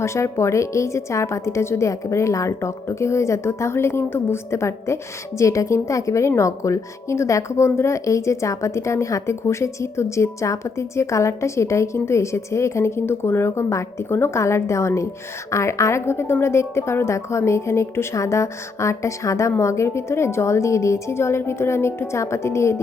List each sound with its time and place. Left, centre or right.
0.0 s a woman's voice: left